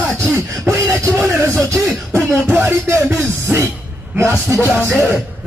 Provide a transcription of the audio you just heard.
Ki bulina kibonerezo ki ku muntu alidde embizzi? Last chance.